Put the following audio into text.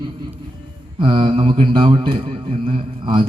നമുക്കുണ്ടാവട്ടെ എന്ന്.